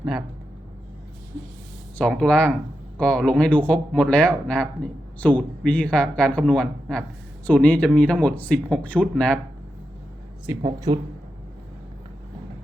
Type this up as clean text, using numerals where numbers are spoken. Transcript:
นะครับ สองตัวล่างก็ลงให้ดูครบหมดแล้วนะครับนี่สูตรวิธีการคำนวณนะครับ สูตรนี้จะมีทั้งหมด 16 ชุดนะครับ 16 ชุด